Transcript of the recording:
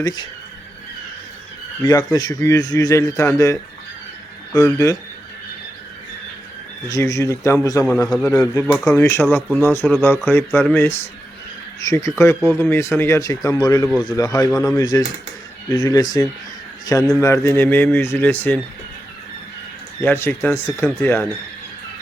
Verdik. Yaklaşık 100-150 tane de öldü. Civcivlikten bu zamana kadar öldü. Bakalım inşallah bundan sonra daha kayıp vermeyiz. Çünkü kayıp oldu mu insanın gerçekten morali bozuluyor. Hayvana mı üzülesin, kendin verdiğin emeğe mi üzülesin? Gerçekten sıkıntı yani.